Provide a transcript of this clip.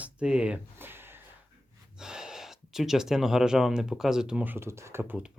Цю частину гаража вам не показую, тому що тут капут.